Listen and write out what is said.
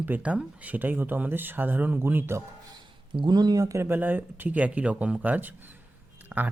পেতাম, সেটাই হতো আমাদের সাধারণ গুণিতক। গুণনীয়কের বেলায় ঠিক একই রকম কাজ।